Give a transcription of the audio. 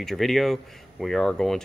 Future video, we are going to